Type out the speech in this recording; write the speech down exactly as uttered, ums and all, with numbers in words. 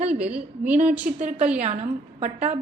நிகழ்வில் மீனாட்சி திருக்கல்யாணம், பட்டா.